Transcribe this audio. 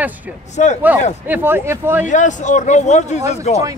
Sir, well, yes. If I yes or no, was Jesus God?